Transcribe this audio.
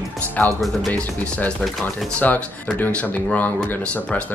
Algorithm basically says their content sucks, they're doing something wrong, we're going to suppress their